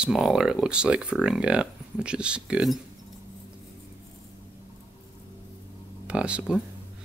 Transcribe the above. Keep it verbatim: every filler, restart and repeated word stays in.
Smaller, it looks like, for ring gap, which is good. Possibly.